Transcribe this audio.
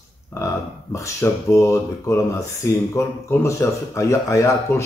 המחשבות וכל המעשים, כל מה שהיה, הכל.